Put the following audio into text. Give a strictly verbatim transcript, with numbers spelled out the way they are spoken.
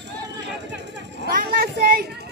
Bangla.